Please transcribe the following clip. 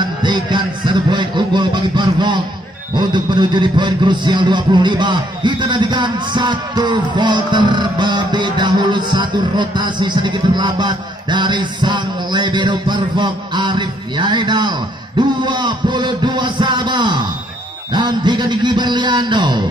Nantikan satu poin unggul bagi Perfect untuk menuju di poin krusial 25. Kita nantikan satu volter lebih dahulu, satu rotasi sedikit terlambat dari sang libero Perfect Arif Yainal. 22 sama. Nantikan di Berliando.